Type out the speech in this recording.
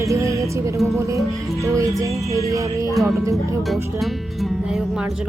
Ready হয়ে গেছি বেরোবো বলে। তো এই যে বেরিয়ে আমি এই অটোতে উঠে বসলাম। যাই হোক, মার জন্য।